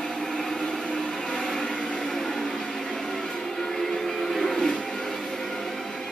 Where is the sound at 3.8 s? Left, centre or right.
Centre.